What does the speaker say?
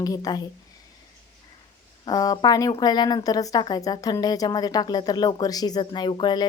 घेत आहे. पाणी उकळल्यानंतरच टाकायचा, थंड ह्याच्यामध्ये टाकलं तर लवकर शिजत नाही. उकळल्या.